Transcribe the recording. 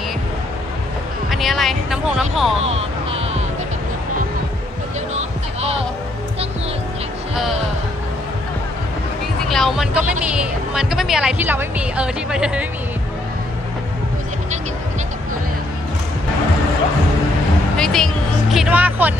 อันนี้อะไรน้ำหอมน้ำหอม ค่ะเป็นแบบ local ค่ะคนเยอะเนาะแต่ว่าเครื่องเงินสลักชื่อ เออ จริงๆแล้วมันก็ไม่มีอะไรที่เราไม่มี เออที่ไม่ได้ไม่มี ดูสิเขานั่งกินนั่งกับพื้นเลยอะ จริงๆคิดว่าคน